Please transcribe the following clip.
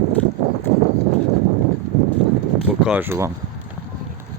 Покажу вам.